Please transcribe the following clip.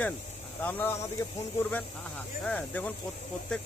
তা আপনারা আমাদেরকে ফোন করবেন। হ্যাঁ, দেখুন প্রত্যেক।